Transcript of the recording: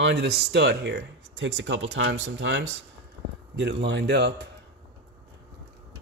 Onto the stud here. It takes a couple times sometimes. Get it lined up.